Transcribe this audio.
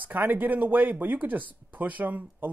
Kind of get in the way, but you could just push them a